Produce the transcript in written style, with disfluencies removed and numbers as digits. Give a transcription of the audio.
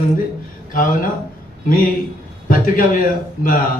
ఉంది. కావున మీ పత్రికా.